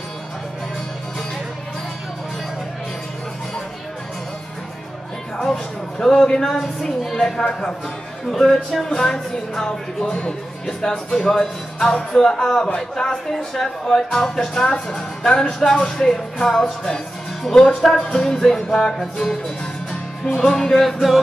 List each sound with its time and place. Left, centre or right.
5.4 s speech: centre
6.6 s a woman's voice: centre
7.2 s a woman's voice: centre
15.2 s speech: centre
16.3 s music: centre
18.1 s speech: centre
19.9 s music: centre